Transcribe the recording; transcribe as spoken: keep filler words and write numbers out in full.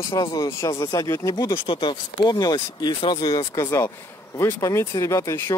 Сразу сейчас затягивать не буду, что-то вспомнилось и сразу я сказал. Вы ж поймите, ребята, еще.